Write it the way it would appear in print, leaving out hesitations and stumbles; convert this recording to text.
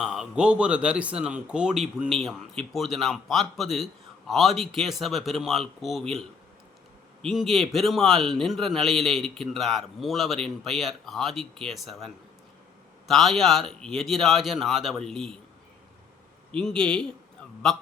கோபுர தரிசனம் கோடி புண்ணியம். இப்பொழுது நாம் பார்ப்பது ஆதிகேசவ பெருமாள் கோவில். இங்கே பெருமாள் நின்ற நிலையிலே இருக்கின்றார். மூலவரின் பெயர் ஆதிகேசவன், தாயார் எதிராஜநாதவல்லி. இங்கே.